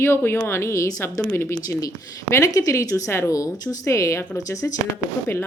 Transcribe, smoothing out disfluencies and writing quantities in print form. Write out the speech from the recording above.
కుయ్యో కుయ్యో అని శబ్దం వినిపించింది. వెనక్కి తిరిగి చూశారు. చూస్తే అక్కడ వచ్చేసి చిన్న కుక్క పిల్ల.